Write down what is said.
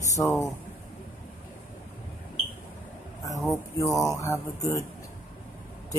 So I hope you all have a good